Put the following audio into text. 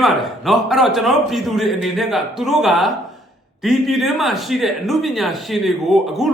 ပါတယ်နော်အဲ့တော့ကျွန်တော်တို့ပြည်သူတွေအနေနဲ့ကသူတို့ကဒီပြည်တွင်းမှာရှိတဲ့အမှုပညာရှင်တွေကိုအခု။